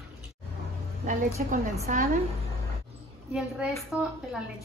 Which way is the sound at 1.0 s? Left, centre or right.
Right.